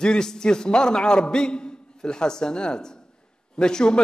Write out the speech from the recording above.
دير استثمار مع ربي في الحسنات. ماشي هما.